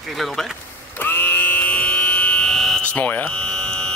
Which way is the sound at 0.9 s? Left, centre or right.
Left.